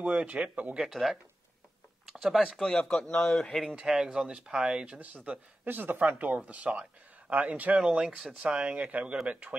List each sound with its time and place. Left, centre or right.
0.0 s speech: right
0.8 s speech: centre
2.6 s speech: centre
4.1 s speech: centre
4.9 s speech: right
5.7 s speech: right